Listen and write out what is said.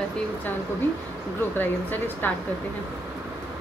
वैसे ही उस चैनल को भी ग्रो कराइए। तो चलिए स्टार्ट करते हैं।